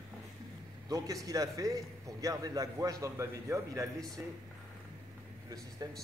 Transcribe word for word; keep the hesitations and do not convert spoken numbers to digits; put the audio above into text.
Donc qu'est-ce qu'il a fait pour garder de la gouache dans le bas médium? Il a laissé le système.